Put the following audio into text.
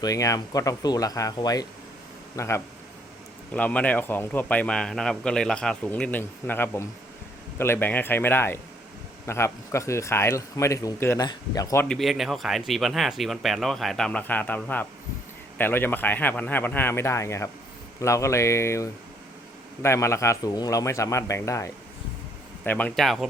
สวยงามก็ต้องสู้ราคาเขาไว้ นะครับ เราไม่ได้เอาของทั่วไปมานะครับ ก็เลยราคาสูงนิดนึงนะครับ ผม ก็เลยแบ่งให้ใครไม่ได้ นะครับ ก็คือขายไม่ได้สูงเกินนะ อย่างคอร์ส DBX เนี่ยเขาขาย 4,500 4,800แล้วก็ขายตามราคาตามสภาพ แต่เราจะมาขาย 5,000 5,500 ไม่ได้ไงครับ เราก็เลย ได้มาราคาสูงเราไม่สามารถแบ่งได้ แต่บางเจ้าเขา